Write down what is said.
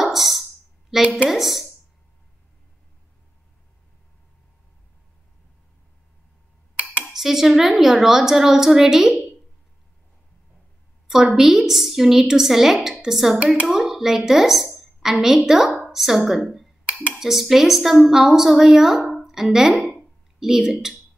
Like this. See children, your rods are also ready. For beads, you need to select the circle tool like this and make the circle. Just place the mouse over here and then leave it.